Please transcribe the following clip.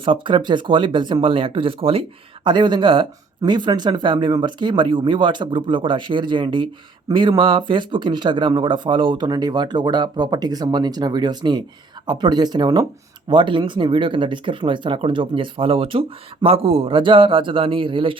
Subscribe చేసుకోవాలి, bell సింబల్ని active చేసుకోవాలి. అదేవిధంగా మీ friends and family మెంబర్స్కి మరియు మీ వాట్సాప్ గ్రూప్లో కూడా షేర్ చేయండి. మీరు మా ఫేస్బుక్, ఇన్స్టాగ్రామ్ను కూడా ఫాలో అవుతుండండి. వాటిలో కూడా ప్రాపర్టీకి సంబంధించిన వీడియోస్ని అప్లోడ్ చేస్తూనే ఉన్నాం. వాటి లింక్స్ని వీడియో కింద డిస్క్రిప్షన్లో ఇస్తాను, అక్కడ నుంచి ఓపెన్ చేసి ఫాలో అవ్వచ్చు. మాకు రజా రాజధాని రియల్ ఎస్టేట్.